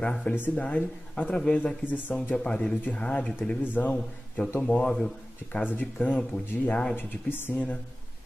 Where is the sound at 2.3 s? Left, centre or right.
Centre.